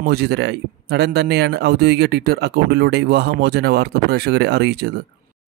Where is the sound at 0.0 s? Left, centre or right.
Right.